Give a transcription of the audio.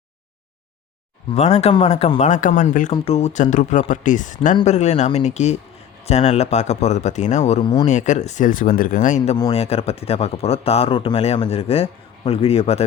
வணக்கம் வணக்கம் வணக்கம் and welcome to Chandru properties. நண்பர்களே, நாம் இன்றைக்கி சேனலில் பார்க்க போகிறது பார்த்தீங்கன்னா ஒரு 3 ஏக்கர் சேல்ஸுக்கு வந்திருக்குங்க. இந்த 3 ஏக்கரை பற்றி தான் பார்க்க போகிறோம். தார் ரோட்டு மேலேயே அமைஞ்சிருக்கு. உங்களுக்கு வீடியோ பார்த்தா.